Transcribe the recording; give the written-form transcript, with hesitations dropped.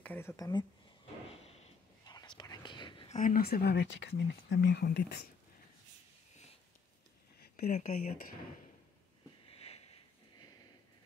Eso también. Vámonos por aquí. Ah, no se va a ver, chicas, miren, están bien juntitos. Pero acá hay otro.